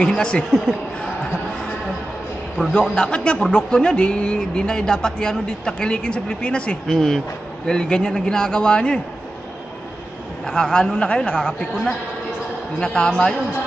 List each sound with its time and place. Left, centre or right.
0.0 s speech: centre
2.8 s speech: centre
6.9 s speech: centre
10.4 s speech: centre